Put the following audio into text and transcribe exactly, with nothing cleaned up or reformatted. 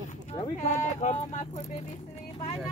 Yeah, we come, we come. Oh, my poor baby city. Bye.